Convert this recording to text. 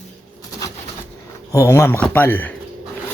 Oo nga, makapal.